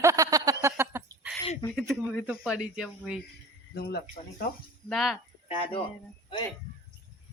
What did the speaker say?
મેં તો પડી જાય ભાઈ. હું લપસો નહીં ખાઉં. ના. દાદો. એ.